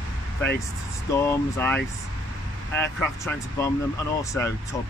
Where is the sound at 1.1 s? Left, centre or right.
Centre.